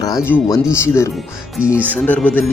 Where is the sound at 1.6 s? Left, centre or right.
Centre.